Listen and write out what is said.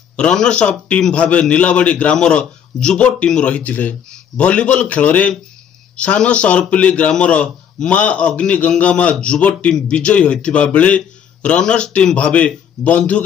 Runners up team ଭାବେ ନୀଲାବାଡ଼ି ଗ୍ରାମର ଯୁବ ଟିମ୍ ରହିଥିଲେ। ଭଲିବଲ ଖେଳରେ ସାନ ସରପଲ୍ଲୀ ଗ୍ରାମର ମା ଅଗ୍ନିଗଙ୍ଗାମା ଯୁବ ଟିମ୍ ବିଜୟୀ ହୋଇଥିବା ବେଳେ ରନର୍ସ ଟିମ୍ ଭାବେ ବନ୍ଧୁ।